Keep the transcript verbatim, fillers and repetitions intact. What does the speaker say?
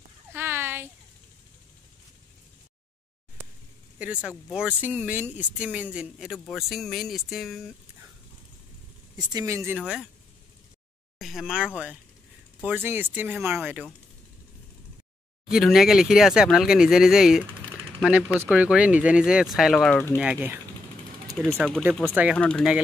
High. এইটো চাওক, বৰচিং main steam engine. এইটো বৰচিং main steam steam engine হয়, হেমাৰ হয়, ফৰ্জিং ষ্টিম হেমাৰ হয়। এইটো কি ধুনীয়াকৈ লিখি দিয়া আছে, আপোনালোকে নিজে নিজে মানে প'ষ্ট কৰি কৰি নিজে নিজে চাই লওক আৰু ধুনীয়াকৈ। এইটো চাওক, গোটেই পোষ্টাৰকেইখনত ধুনীয়াকৈ।